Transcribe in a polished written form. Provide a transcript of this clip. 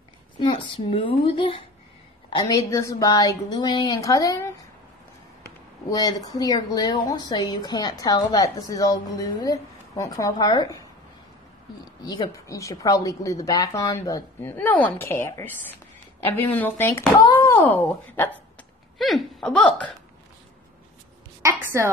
It's not smooth. I made this by gluing and cutting with clear glue, so you can't tell that this is all glued. Won't come apart. You should probably glue the back on, but no one cares. Everyone will think, oh, that's, a book. EXO.